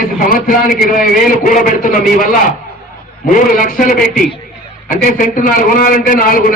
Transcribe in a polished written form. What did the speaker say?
సంవత్సరానికి 20,000 కూడబెడుతున్న మీ వల్ల 3 లక్షలు పెట్టి, అంటే సెంటున్నర కొనాలంటే 4.